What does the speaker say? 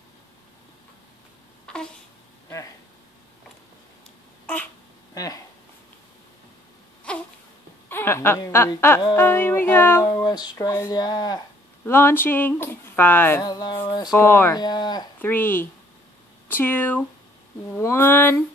Here we go. Oh, here we go. Hello, Australia. Launching. 5, Hello, 4, Australia. 3, 2, 1.